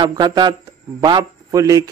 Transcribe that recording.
अपघातात बाप व लेकी.